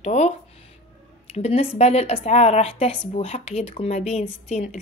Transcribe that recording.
بالنسبة للأسعار راح تحسبوا حق يدكم ما بين 60.